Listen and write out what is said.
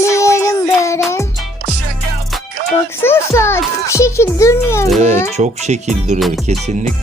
Yiyelim böyle. Baksana, çok şekil durmuyor mu? Evet, çok şekil duruyor kesinlikle.